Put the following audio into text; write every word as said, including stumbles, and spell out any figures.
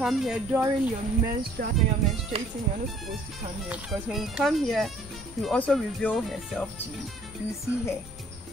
Come here during your menstrual, when you're menstruating, you're not supposed to come here, because when you come here, you also reveal herself to you. You see her.